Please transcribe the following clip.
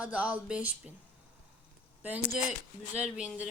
Hadi al 5000. Bence güzel bir indirim.